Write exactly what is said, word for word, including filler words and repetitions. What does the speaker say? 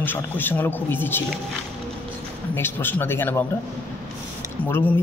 Short কোশ্চেনগুলো খুব easy ছিল। নেক্সট প্রশ্ন দেখে নেবো আমরা। মরুভূমি।